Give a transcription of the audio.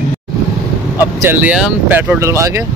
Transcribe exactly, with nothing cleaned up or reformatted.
अब चल रही है हम पेट्रोल डलवा के।